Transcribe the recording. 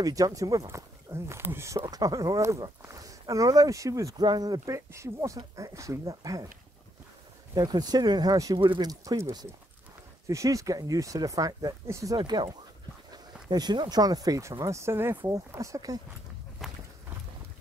He jumped in with her and was sort of climbing all over. And although she was groaning a bit, she wasn't actually that bad. Now, considering how she would have been previously. So she's getting used to the fact that this is her girl. Now, she's not trying to feed from us, so therefore, that's okay.